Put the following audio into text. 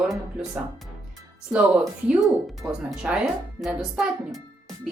Плюса. Слово few означає недостатньо.